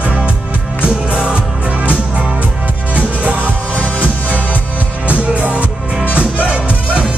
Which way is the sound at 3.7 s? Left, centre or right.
Left.